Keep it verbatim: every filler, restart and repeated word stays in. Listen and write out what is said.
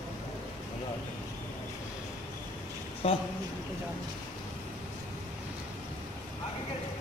हाँ।